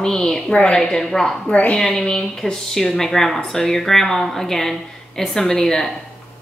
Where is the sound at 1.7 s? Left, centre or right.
Centre.